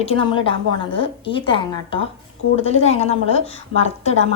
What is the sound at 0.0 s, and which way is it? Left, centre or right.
A woman's voice, left.